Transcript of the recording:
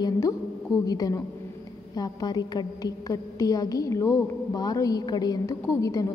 ಎಂದು ಕೂಗಿದನು. ವ್ಯಾಪಾರಿ ಗಟ್ಟಿಯಾಗಿ, ಲೋ, ಬಾರೋ ಈ ಕಡೆ ಎಂದು ಕೂಗಿದನು.